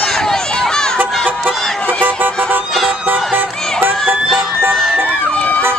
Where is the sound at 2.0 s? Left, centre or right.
Right.